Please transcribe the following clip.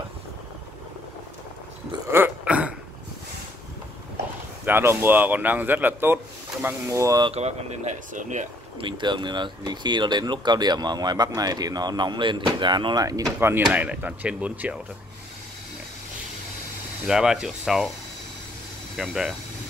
Giá đầu mùa còn đang rất là tốt, các bác mua các bác liên hệ sớm đi ạ. Bình thường thì khi nó đến lúc cao điểm ở ngoài Bắc này thì nó nóng lên thì giá nó lại những con như này lại toàn trên 4 triệu thôi. Giá 3,6 triệu kèm đây.